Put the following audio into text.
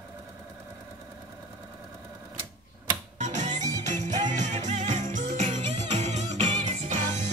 (no speech)